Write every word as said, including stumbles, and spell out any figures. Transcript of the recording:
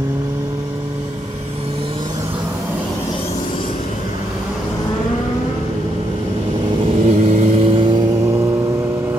(no speech)